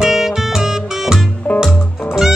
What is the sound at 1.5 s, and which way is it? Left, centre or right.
Music, left.